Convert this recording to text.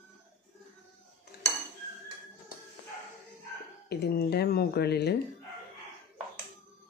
ഇതിന്റെ മുകളിൽ.